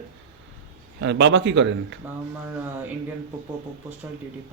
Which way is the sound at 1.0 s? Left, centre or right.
Right.